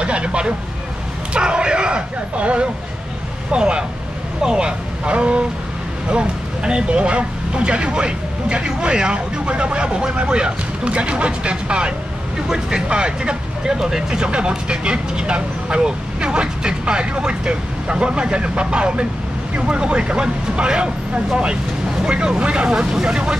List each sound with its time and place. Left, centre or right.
0.0 s speech: right
22.0 s speech: centre